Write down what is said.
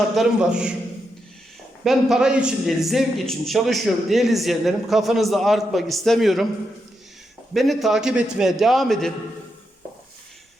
Şartlarım var. Ben para için değil, zevk için çalışıyorum değerli izleyenlerim. Kafanızda ağrıtmak istemiyorum. Beni takip etmeye devam edin.